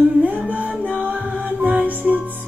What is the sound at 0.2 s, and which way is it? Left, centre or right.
Music, right.